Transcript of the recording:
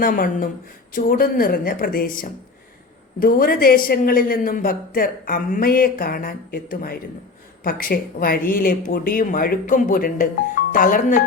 മണ്ണും ചൂടും നിറഞ്ഞ പ്രദേശം. ദൂരദേശങ്ങളിൽ നിന്നും ഭക്തർ അമ്മയെ കാണാൻ എത്തുമായിരുന്നു. പക്ഷെ വഴിയിലെ പൊടിയും അഴുക്കും പുരണ്ട് തളർന്ന.